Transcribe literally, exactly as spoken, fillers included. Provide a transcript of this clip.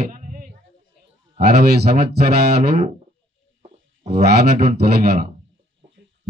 అరవై సంవత్సరాలు రానటువంటి తెలంగాణ.